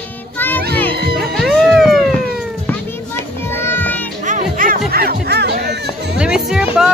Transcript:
Let me see your bow.